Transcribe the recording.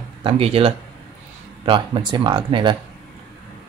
8 GB trở lên. Rồi mình sẽ mở cái này lên.